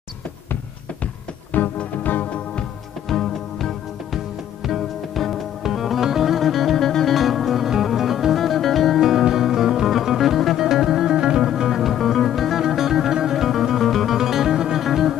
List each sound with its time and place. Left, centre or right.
1.5 s music: left
3.1 s music: centre
6.9 s music: centre
7.2 s music: centre
9.0 s music: centre